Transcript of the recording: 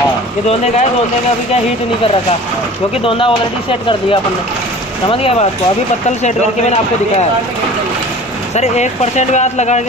ये दोंदे का है, दोंदे का अभी क्या हीट नहीं कर रखा क्योंकि दोंदा ऑलरेडी सेट कर दिया अपन ने, समझ गए बात को। अभी पत्तल सेट करके मैंने आपको दिखाया है सर। 1% भी हाथ लगा के।